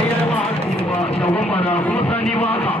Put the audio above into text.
Ya ma haka ba shagon mana kuma sani ma haka.